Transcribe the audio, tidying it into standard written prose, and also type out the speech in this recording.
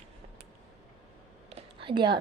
Hadi.